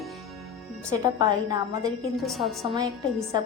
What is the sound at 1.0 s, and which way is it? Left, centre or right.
Speech, centre.